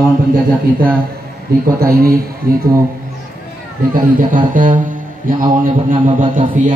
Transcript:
Penjajah kita di kota ini, yaitu DKI Jakarta yang awalnya bernama Batavia.